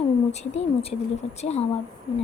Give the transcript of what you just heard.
আমি মুছে দিই, মুছে দিলে হচ্ছে হাওয়া মানে।